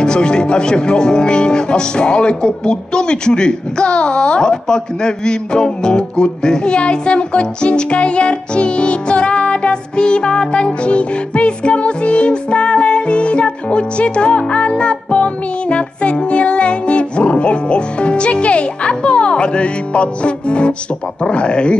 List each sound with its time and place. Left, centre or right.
0.0 s speech: left